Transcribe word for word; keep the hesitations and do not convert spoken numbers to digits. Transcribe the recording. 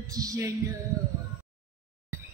Channel.